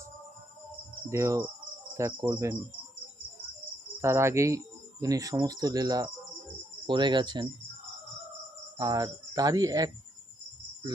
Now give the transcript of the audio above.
দেহ ত্যাগ করবেন, তার আগেই উনি সমস্ত লীলা করে গেছেন। আর তারই এক।